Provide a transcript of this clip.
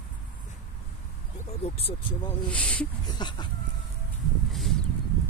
Pedagog se převalil.